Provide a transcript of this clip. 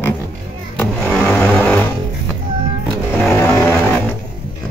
(no speech)